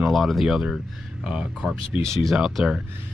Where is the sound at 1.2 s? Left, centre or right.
Centre.